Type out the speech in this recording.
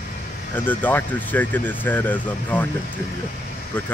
And the doctor's shaking his head as I'm talking to you.